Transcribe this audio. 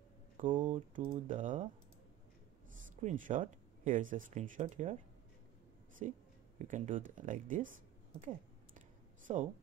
Go to the screenshot. Here is a screenshot here. See, you can do like this. Okay, so.